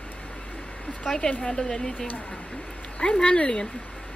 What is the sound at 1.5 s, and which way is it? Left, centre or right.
Speech, left.